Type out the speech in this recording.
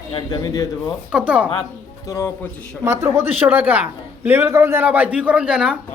একদমই দিয়ে দেবো। কত? মাত্র 2500। মাত্র 2500 টাকা। লেভেল করন যায় না ভাই, দুই করন যায় না।